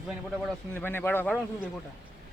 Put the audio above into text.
ભાઈને ફોટા પાડવા, સુનિલભાઈને પાડવા, પાડવા સુનિલભાઈ ફોટા.